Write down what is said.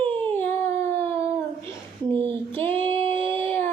నీకే.